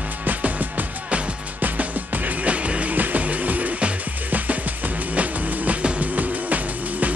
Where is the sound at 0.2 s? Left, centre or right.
Right.